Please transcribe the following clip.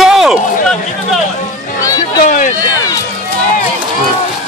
Go! Keep going. Keep going.